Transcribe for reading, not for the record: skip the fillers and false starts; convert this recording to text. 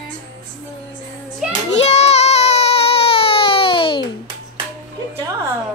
Yay! Good job.